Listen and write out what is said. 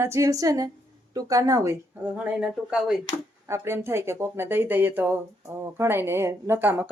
જીવ છે ને ટૂંકા ના હોય, હવે ઘણાયના ટૂંકા હોય. આપણે એમ થાય કે કોકને દઈ દઈએ તો ઘણાયને નકામા.